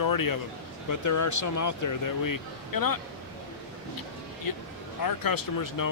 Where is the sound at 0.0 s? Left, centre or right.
Left.